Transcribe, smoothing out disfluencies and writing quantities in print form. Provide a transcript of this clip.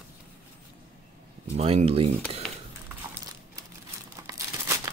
Mind Link.